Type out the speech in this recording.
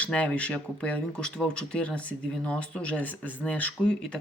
Вишневий, що я купила, він коштував 14,90 вже з знижкою і так.